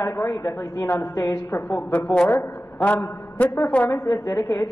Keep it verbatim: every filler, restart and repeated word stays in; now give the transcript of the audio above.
Category you've definitely seen on the stage before. Um, his performance is dedicated.